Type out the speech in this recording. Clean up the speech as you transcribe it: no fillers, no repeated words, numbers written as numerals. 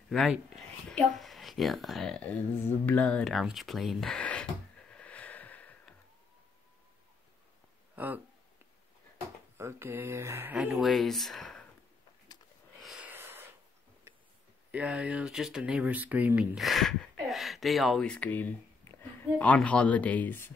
Right? Yep. Yeah, it's blood. I'm just playing. Oh, okay. Anyways. Yeah, it was just a neighbor screaming. Yeah. They always scream on holidays.